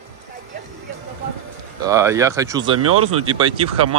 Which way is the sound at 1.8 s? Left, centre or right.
Centre.